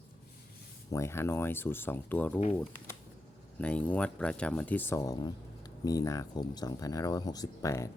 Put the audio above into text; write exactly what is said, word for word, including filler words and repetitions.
หวยฮานอยสูตร สอง ตัวรูด ในงวดประจำวันที่ สอง มีนาคม สองพันห้าร้อยหกสิบแปด